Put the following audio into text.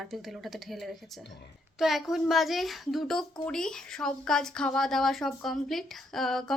নারকেল তেল ওটাতে ঢেলে রেখেছে। তো এখন বাজে 2:20, সব কাজ খাওয়া দাওয়া সব কমপ্লিট।